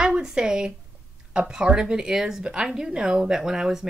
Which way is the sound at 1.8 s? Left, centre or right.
Centre.